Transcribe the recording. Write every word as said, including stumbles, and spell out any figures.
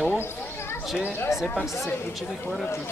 Че все пак са се включили хора, които